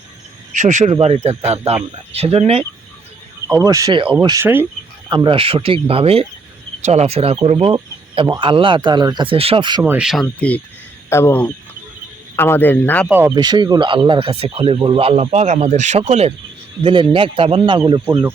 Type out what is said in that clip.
শ্বশুর বাড়িতে তার দাম নাই। সেজন্যে অবশ্যই অবশ্যই আমরা সঠিকভাবে চলাফেরা করব এবং আল্লাহ তাআলার কাছে সব সময় শান্তি এবং আমাদের না পাওয়া বিষয়গুলো আল্লাহর কাছে খুলে বলবো। আল্লাহ পাক আমাদের সকলের দিলের নেক তামান্নাগুলো পূর্ণ।